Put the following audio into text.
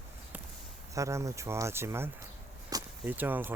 사람을 좋아하지만 일정한